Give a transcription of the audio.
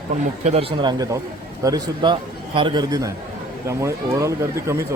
आपण मुख्य दर्शन रांगेत आहोत, तरीसुद्धा फार गर्दी नाही, त्यामुळे ओव्हरऑल गर्दी कमीच.